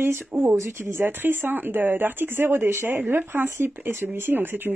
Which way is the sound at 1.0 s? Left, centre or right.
Right.